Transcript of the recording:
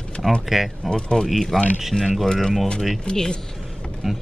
Okay, we'll go eat lunch and then go to the movie. Yes.